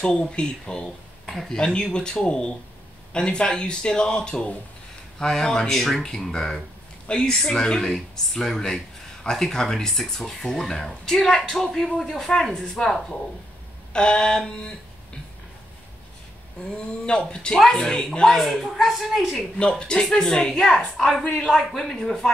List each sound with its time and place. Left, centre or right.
0.0 s speech: centre
1.2 s speech: centre
1.6 s speech: centre
13.9 s speech: centre
16.7 s speech: centre
17.6 s a woman's voice: centre
19.7 s speech: centre
21.5 s a woman's voice: centre